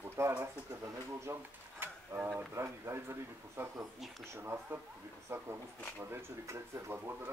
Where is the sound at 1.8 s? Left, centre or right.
Right.